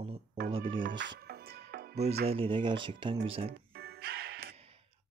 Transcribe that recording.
olabiliyoruz. Bu özelliği de gerçekten güzel.